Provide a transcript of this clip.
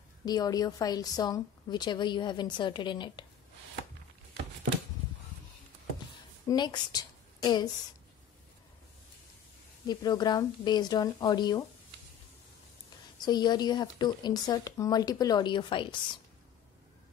The audio file song, whichever you have inserted in it. Next is the program based on audio. So here you have to insert multiple audio files.